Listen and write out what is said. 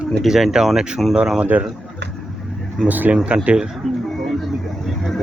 ডিজাইনটা অনেক সুন্দর আমাদের মুসলিম কান্ট্রির।